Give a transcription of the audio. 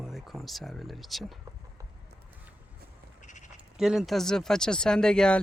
Ve konserveler için. Gelin tazı, faça sen de gel.